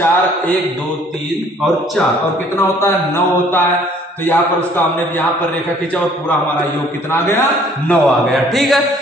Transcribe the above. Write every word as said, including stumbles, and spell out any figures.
चार, एक दो तीन और चार, और कितना होता है, नौ होता है। तो यहाँ पर उसका हमने यहाँ पर रेखा खींचा और पूरा हमारा योग कितना आ गया, नौ आ गया, ठीक है।